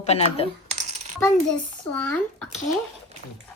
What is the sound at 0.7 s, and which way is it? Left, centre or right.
Coin, right.